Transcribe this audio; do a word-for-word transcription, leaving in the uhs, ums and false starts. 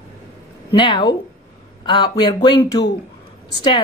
Now uh, we are going to start.